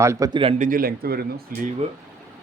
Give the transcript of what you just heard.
42 inch length വരുന്നു. Sleeve.